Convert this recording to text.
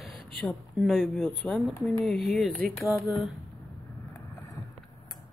Ich habe neue BO2 Mod Menü. Hier, ihr seht gerade.